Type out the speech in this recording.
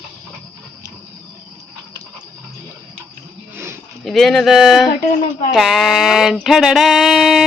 ಇದೇನದ? Tan ಠಡಡ.